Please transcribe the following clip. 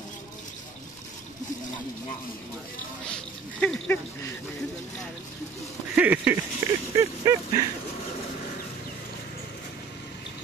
Minyak-minyak.